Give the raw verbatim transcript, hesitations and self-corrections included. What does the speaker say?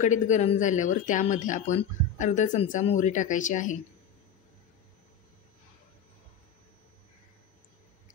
कडीत गरम झाल्यावर त्यामध्ये आपण अर्धा चमचा मोहरी टाकायची आहे.